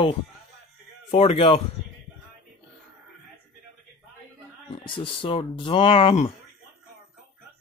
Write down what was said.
4 to go. This is so dumb.